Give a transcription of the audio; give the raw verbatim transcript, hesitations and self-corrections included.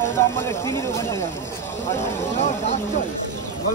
দাম বলে চিনি।